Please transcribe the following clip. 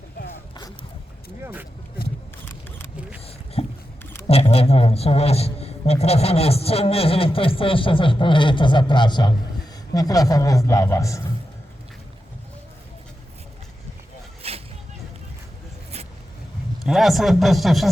Nie, nie wyłączyłeś. Mikrofon jest czynny, jeżeli ktoś chce jeszcze coś powiedzieć, to zapraszam. Mikrofon jest dla Was. Ja serdecznie wszystkim.